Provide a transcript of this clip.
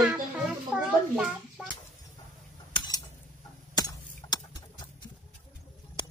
Maguban mo.